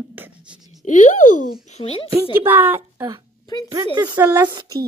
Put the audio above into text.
Ooh, Princess. Pinkie Pie. Princess Celestia.